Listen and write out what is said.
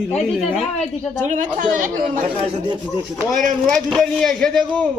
ওই নুরাই দুটো নিয়ে এসে দেখো।